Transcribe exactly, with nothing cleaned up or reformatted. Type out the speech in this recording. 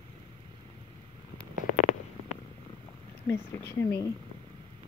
Mister Chimmy.